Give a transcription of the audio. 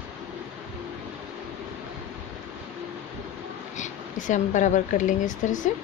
इसे हम बराबर कर लेंगे इस तरह से।